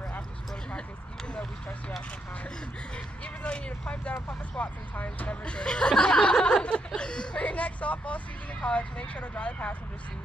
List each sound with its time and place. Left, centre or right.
3.4 s speech: left
4.3 s speech: left
7.4 s speech: left